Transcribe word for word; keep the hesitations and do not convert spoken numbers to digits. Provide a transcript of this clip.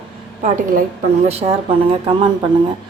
பாட்டிக்கு லைக் பண்ணுங்கள், ஷேர் பண்ணுங்கள், கமெண்ட் பண்ணுங்கள்.